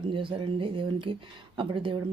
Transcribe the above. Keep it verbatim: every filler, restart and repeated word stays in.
చేశారండి దేవునికి. అప్పుడు దేవుడు.